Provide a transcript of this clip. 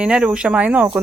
രൂക്ഷമായി നോക്കുന്നു.